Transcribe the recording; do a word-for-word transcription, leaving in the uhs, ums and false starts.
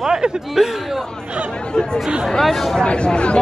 What? Do you do toothbrush?